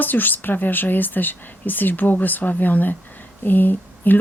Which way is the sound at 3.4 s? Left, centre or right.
Left.